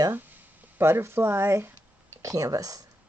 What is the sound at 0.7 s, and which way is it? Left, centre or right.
Speech, right.